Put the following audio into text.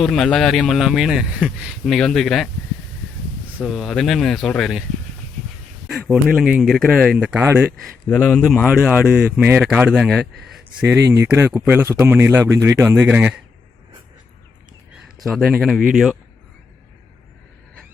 ஒரு நல்ல காரியம் எல்லாமேன்னு இன்றைக்கி வந்துக்கிறேன். ஸோ அது என்னென்னு சொல்கிறேன் இருங்க. ஒன்றும் இல்லைங்க, இங்கே இருக்கிற இந்த காடு இதெல்லாம் வந்து மாடு ஆடு மேயிற காடு தாங்க. சரி, இங்கே இருக்கிற குப்பையெல்லாம் சுத்தம் பண்ணிடலாம் அப்படின்னு சொல்லிட்டு வந்துருக்கிறேங்க. ஸோ அதான் இன்றைக்கான வீடியோ.